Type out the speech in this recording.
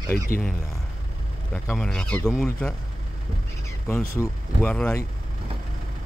Ahí tienen la cámara de la fotomulta con su guarray.